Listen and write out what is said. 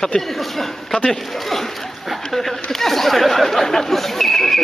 カッティンカッティン。